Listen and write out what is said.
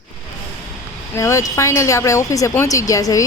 અને હવે ફાઇનલી આપણે ઓફિસે પહોંચી ગયા છે.